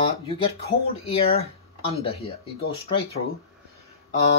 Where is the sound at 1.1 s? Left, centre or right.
Centre.